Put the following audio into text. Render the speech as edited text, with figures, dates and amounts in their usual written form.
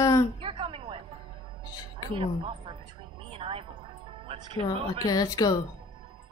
You're coming with. I need a Come on. buffer between me and Ivor. Let's get moving. Okay, let's go.